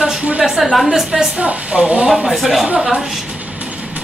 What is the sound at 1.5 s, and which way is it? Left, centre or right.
Speech, right.